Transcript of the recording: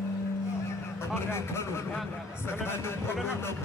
A birnin Kano tsakanin.